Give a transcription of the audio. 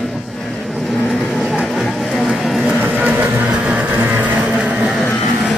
次は山井町。